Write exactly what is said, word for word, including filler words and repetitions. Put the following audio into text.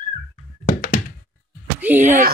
Yes.